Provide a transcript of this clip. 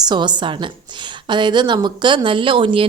സോസാണ്. അതായത് നമുക്ക് നല്ല ഒനിയൻ.